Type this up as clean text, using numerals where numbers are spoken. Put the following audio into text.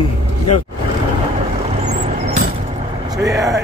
No. So yeah,